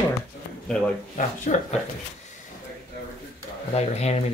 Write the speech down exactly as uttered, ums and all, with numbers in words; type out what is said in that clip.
Or? They're like, Oh, sure. Okay. I thought you were handing me.